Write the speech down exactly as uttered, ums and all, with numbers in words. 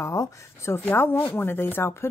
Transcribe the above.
So if y'all want one of these, I'll put